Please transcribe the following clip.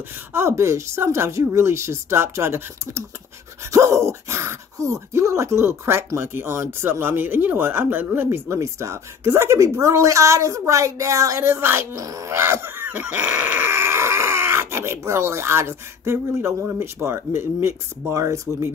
Oh, bitch, sometimes you really should stop trying to. You look like a little crack monkey on something. I mean, and you know what? I'm not, let me stop. Because I can be brutally honest right now, and it's like, I can be brutally honest. They really don't want to mix bars with me.